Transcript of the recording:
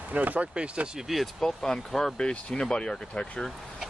You know, truck-based SUV, it's built on car-based unibody architecture.